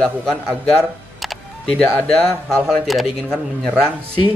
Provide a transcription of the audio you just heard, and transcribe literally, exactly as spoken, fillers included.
Dilakukan agar tidak ada hal-hal yang tidak diinginkan menyerang si.